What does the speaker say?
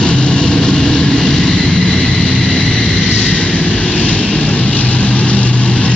(no speech)